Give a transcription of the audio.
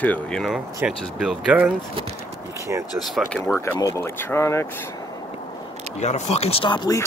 Too, you know? You can't just build guns. You can't just fucking work at Mobile Electronics. You gotta fucking stop leaks.